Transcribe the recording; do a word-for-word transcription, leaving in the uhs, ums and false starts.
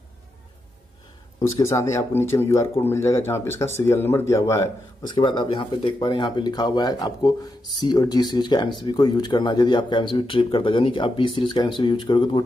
उसके साथ ही आपको नीचे में you are code मिल जाएगा जहाँ पे इसका सीरियल नंबर दिया हुआ है। उसके बाद आप यहाँ पे देख पा रहे हैं, यहाँ पे लिखा हुआ है आपको सी और जी सीरीज का एमसीबी को यूज करना है। यदि आपका एमसीबी ट्रिप करता है, यानी कि आप बी सीरीज का एमसीबी यूज करोगे तो वो।